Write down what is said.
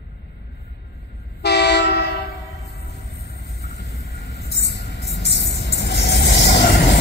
(no speech)